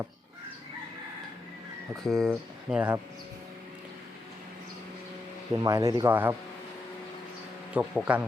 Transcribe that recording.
ก็คือเนี่ยครับ เปลี่ยนใหม่เลยดีกว่าครับ จบกัน